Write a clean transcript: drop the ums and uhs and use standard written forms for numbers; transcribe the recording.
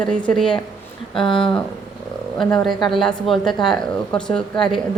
ചെറിയ ചെറിയ എന്താ പറയുക, കടലാസ് പോലത്തെ കുറച്ച് കാര്യം.